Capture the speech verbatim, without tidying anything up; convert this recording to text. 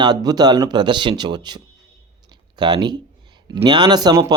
అద్భుతాలను ప్రదర్శించవచ్చు. కానీ జ్ఞాన సమప.